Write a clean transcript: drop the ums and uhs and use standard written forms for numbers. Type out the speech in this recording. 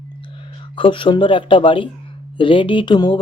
খুব সুন্দর একটা বাড়ি, ready to move.